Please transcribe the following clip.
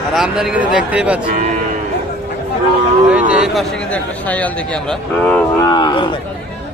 আর আমদানি কিন্তু দেখতেই পাচ্ছি। এই যে এই পাশে কিন্তু একটা সাইয়াল দেখি আমরা।